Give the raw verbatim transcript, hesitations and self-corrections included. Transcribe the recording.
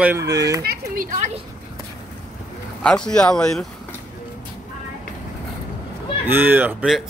Later then. Catching me, doggy. I'll see y'all later. Yeah, bet.